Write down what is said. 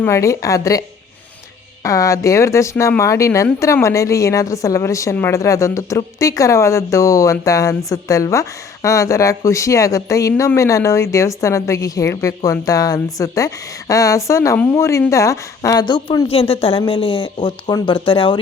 ಮಾಡಿ. ಆದರೆ ದೇವ್ರ ದರ್ಶನ ಮಾಡಿ ನಂತರ ಮನೇಲಿ ಏನಾದರೂ ಸೆಲೆಬ್ರೇಷನ್ ಮಾಡಿದ್ರೆ ಅದೊಂದು ತೃಪ್ತಿಕರವಾದದ್ದು ಅಂತ ಅನಿಸುತ್ತಲ್ವ? ಆ ಥರ ಖುಷಿ ಆಗುತ್ತೆ. ಇನ್ನೊಮ್ಮೆ ನಾನು ಈ ದೇವಸ್ಥಾನದ ಬಗ್ಗೆ ಹೇಳಬೇಕು ಅಂತ ಅನಿಸುತ್ತೆ. ಸೊ ನಮ್ಮೂರಿಂದ ದೂಪುಂಡ್ಗೆ ಅಂತ ತಲೆ ಮೇಲೆ ಹೊತ್ಕೊಂಡು ಬರ್ತಾರೆ ಅವರು.